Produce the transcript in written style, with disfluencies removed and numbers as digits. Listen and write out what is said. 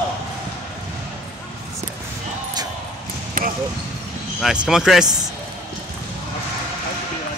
Nice. Come on, Chris.